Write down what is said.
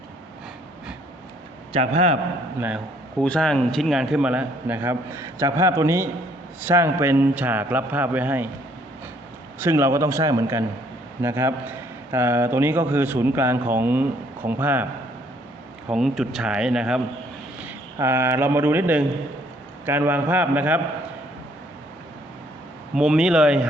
จากภาพนะครูสร้างชิ้นงานขึ้นมาแล้วนะครับ จากภาพตัวนี้สร้างเป็นฉากรับภาพไว้ให้ ซึ่งเราก็ต้องสร้างเหมือนกันนะครับ ตัวนี้ก็คือศูนย์กลางของภาพ ของจุดฉายนะครับ เรามาดูนิดนึง การวางภาพนะครับ มุมนี้เลย